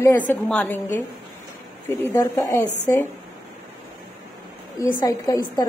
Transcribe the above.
ऐसे घुमा लेंगे, फिर इधर का ऐसे, ये साइड का इस तरह।